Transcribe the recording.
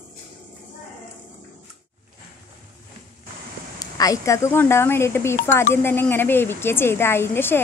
ഇക്കാക്ക് കൊണ്ടുപോകാൻ വേണ്ടിയിട്ട് ബീഫ് ആദ്യം തന്നെ ഇങ്ങനെ വേവിക്കുക ചെയ്ത് അതിന്റെ.